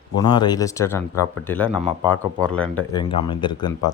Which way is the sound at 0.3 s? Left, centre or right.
Centre.